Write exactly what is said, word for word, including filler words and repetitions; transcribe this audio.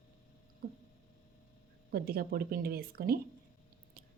కొద్దిగా పొడిపిండి వేసుకొని.